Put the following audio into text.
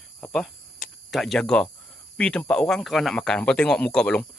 Apa? Tak jaga. Pi tempat orang kerana nak makan. Hampa tengok muka Pak Long.